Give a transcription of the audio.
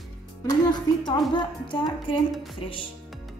ولهنا خذيت علبة نتاع crème fraîche.